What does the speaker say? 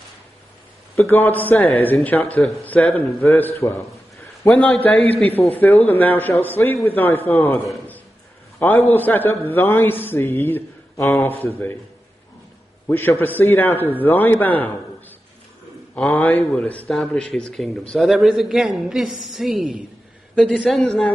But God says in chapter 7 and verse 12, when thy days be fulfilled and thou shalt sleep with thy fathers, I will set up thy seed after thee, which shall proceed out of thy bowels. I will establish his kingdom. So there is again this seed that descends now.